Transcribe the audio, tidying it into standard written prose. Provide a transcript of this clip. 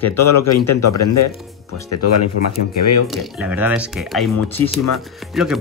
Que todo lo que intento aprender, pues de toda la información que veo, que la verdad es que hay muchísima, lo que